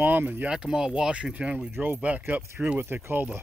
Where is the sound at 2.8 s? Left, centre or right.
Right.